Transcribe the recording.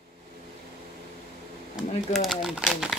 I'm going to go ahead and fill this.